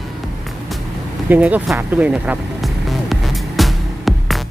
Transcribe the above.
ยังไงก็ฝากด้วยนะครับ